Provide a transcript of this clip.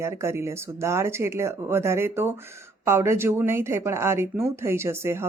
કરી લેશું. દાળ છે એટલે વધારે તો પાવડર જેવું નહીં થાય, પણ આ રીતનું થઈ જશે.